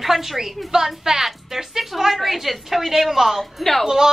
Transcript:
Country, fun fact, there's 6 wine regions. Can we name them all? No.